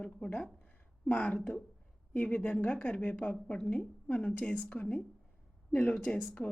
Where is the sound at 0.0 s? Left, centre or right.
Centre.